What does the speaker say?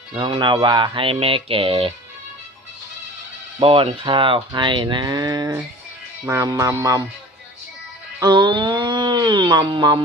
น้องนาวาให้แม่แก่ ป้อนข้าวให้นะ มามามัม อืมมัมมัม